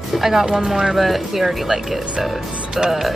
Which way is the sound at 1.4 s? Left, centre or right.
Centre.